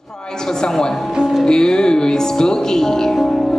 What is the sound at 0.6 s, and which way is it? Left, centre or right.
Speech, centre.